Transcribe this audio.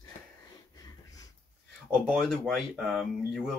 Oh, by the way, you will